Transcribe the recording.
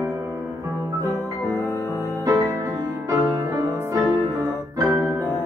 (no speech)